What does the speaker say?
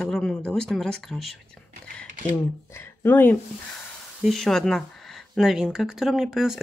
Огромным удовольствием раскрашивать ими. Ну и еще одна новинка, которая мне появилась.